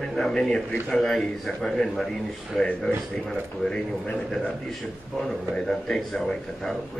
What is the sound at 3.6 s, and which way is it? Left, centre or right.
Speech, centre.